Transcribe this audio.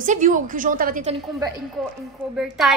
Você viu que o João tava tentando encobertar